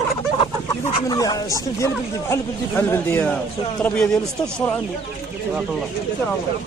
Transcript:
كيلو 800، الشكل ديال البلدي بحال البلدي. بحال البلدي. التربية ديالو 6 شهور عنده. تبارك الله.